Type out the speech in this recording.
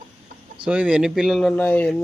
So ఇది ఎన్ని పిల్లలు ఉన్నాయి, ఎన్ని?